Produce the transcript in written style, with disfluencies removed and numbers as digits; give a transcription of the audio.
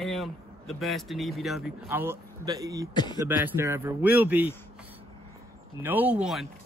I am the best in EBW. I will be the best there ever will be. No one.